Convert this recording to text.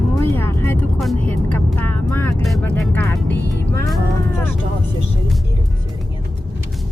โอ้ยอยากให้ทุกคนเห็นกับตามากเลยบรรยากาศดีมาก Første avkjørsel i rundkjøringen.